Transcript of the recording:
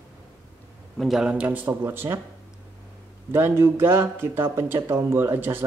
Menjalankan stopwatchnya. Dan juga kita pencet tombol adjust.